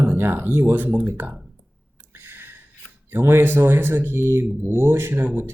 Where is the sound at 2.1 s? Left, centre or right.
Right.